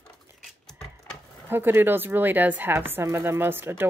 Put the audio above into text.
Polkadoodles really does have some of the most